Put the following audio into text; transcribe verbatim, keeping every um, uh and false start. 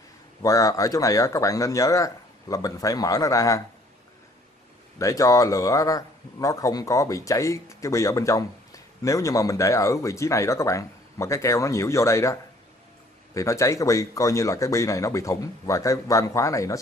Và ở chỗ này á, các bạn nên nhớ á, là mình phải mở nó ra ha, để cho lửa đó nó không có bị cháy cái bi ở bên trong. Nếu như mà mình để ở vị trí này đó các bạn, mà cái keo nó nhiễu vô đây đó thì nó cháy cái bi, coi như là cái bi này nó bị thủng và cái van khóa này nó.